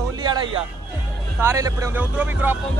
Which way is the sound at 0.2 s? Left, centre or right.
Centre.